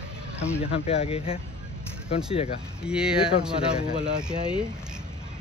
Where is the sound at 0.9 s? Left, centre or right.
Left.